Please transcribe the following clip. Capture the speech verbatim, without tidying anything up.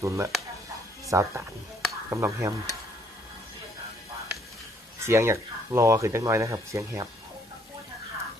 นุนนะ สาวตาลกับน้องแฮม เสียงอยากรอขึ้นจักหน่อยนะครับ เสียงแหบ